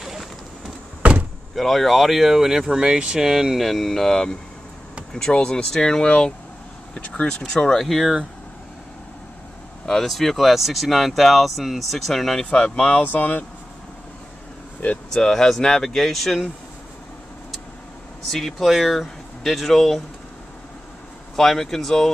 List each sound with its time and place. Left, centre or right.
0.0 s a sound: centre
1.5 s speech: centre
9.8 s speech: centre
12.4 s speech: left
13.0 s speech: left
14.8 s speech: left
15.2 s speech: centre
18.3 s speech: centre
21.4 s speech: centre